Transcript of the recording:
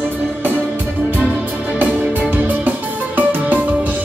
(no speech)